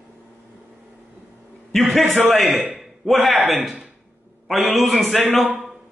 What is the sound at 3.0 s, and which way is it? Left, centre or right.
Speech, centre.